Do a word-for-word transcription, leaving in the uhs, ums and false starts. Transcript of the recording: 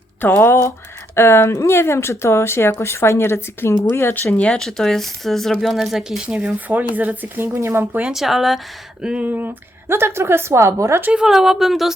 To nie wiem, czy to się jakoś fajnie recyklinguje, czy nie, czy to jest zrobione z jakiejś, nie wiem, folii z recyklingu, nie mam pojęcia, ale mm, no tak trochę słabo. Raczej wolałabym.